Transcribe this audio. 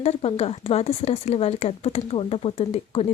సందర్భంగా ద్వాదశ రాశుల వారికి అద్భుతంగా ఉండబోతుంది. కొన్ని